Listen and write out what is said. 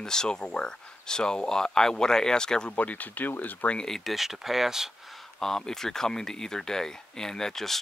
The silverware. So what I ask everybody to do is bring a dish to pass if you're coming to either day, and that just